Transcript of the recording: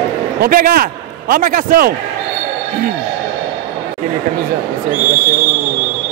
Vamos pegar! Ó a marcação! Aquele camisa, esse aí vai ser o...